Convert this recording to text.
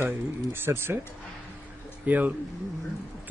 I srce. Jel,